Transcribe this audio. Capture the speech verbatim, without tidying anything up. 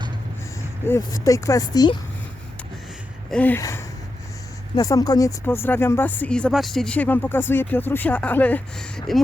W tej kwestii. Na sam koniec pozdrawiam Was i zobaczcie, dzisiaj Wam pokazuję Piotrusia, ale